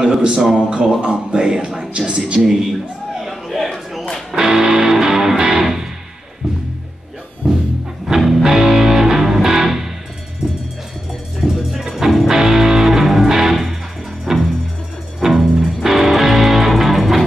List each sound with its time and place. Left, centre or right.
0.0 s a man's voice: centre
0.6 s speech: right
1.7 s a sound: centre
4.4 s music: centre
8.1 s music: centre
11.5 s music: centre